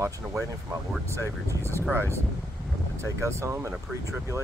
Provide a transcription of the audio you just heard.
Watching and waiting for my Lord and Savior, Jesus Christ, to take us home in a pre-tribulation.